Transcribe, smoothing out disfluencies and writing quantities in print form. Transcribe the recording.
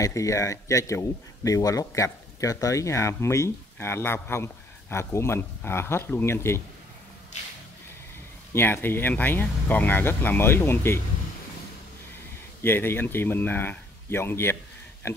Thì gia chủ đều lót gạch cho tới mí la phong của mình hết luôn nha anh chị. Nhà thì em thấy còn rất là mới luôn anh chị. Về thì anh chị mình dọn dẹp, anh.